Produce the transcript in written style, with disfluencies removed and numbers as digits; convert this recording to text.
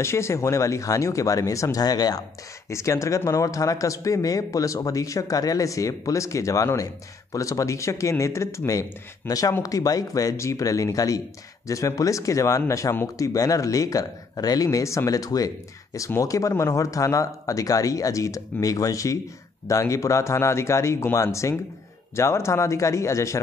नशे से होने वाली हानियों के बारे में समझाया गया। इसके अंतर्गत मनोहर थाना कस्बे में पुलिस उपाधीक्षक कार्यालय से पुलिस के जवानों ने पुलिस उपाधीक्षक के नेतृत्व में नशा मुक्ति बाइक व जीप रैली निकाली, जिसमें पुलिस के जवान नशा मुक्ति बैनर लेकर रैली में सम्मिलित हुए। इस मौके पर मनोहर थाना अधिकारी अजीत मेघवंशी, दांगीपुरा थाना अधिकारी गुमान सिंह, जावर थाना अधिकारी अजय शर्मा।